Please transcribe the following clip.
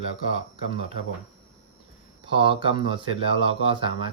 แล้วก็กำหนดครับผม พอกำหนดเสร็จแล้วเราก็สามารถ